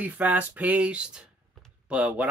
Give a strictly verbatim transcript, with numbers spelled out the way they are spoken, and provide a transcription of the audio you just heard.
Fast paced, but what